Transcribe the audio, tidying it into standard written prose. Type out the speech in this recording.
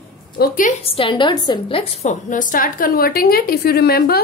Okay, standard simplex form. Now start converting it. If you remember,